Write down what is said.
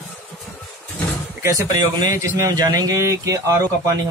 एक ऐसे प्रयोग में जिसमें हम जानेंगे कि आरओ का पानी।